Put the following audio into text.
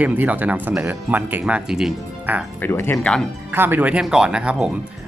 มที่เราจะนำเสนอมันเก่งมากจริงๆ อ่ะไปดูไอเทมกัน ข้ามไปดูไอเทมก่อนนะครับผม